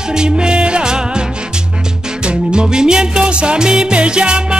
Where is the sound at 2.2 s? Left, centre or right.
Right.